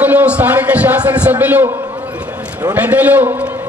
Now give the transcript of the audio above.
స్థానిక శాసనసభ్యులు పెద్దలు.